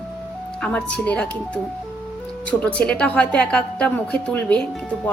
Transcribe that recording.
আমার ছেলেরা কিন্তু, ছোট ছেলেটা হয়তো এক একটা মুখে তুলবে, কিন্তু।